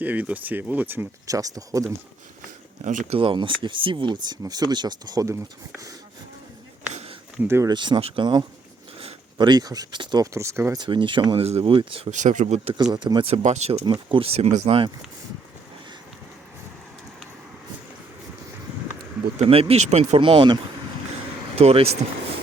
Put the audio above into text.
Є відео з цієї вулиці, ми тут часто ходимо. Я вже казав, у нас є всі вулиці, ми всюди часто ходимо. Дивлячись наш канал, переїхавши після того в Трускавець, ви нічому не здивуєтесь, ви все вже будете казати, ми це бачили, ми в курсі, ми знаємо. Будьте найбільш поінформованим туристом.